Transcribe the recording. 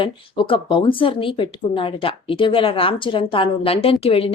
ఒక బౌన్సర్ ని పెట్టుకున్నాడట. ఇటీవల రామ్ చరణ్ తాను లండన్ కి వెళ్ళిన.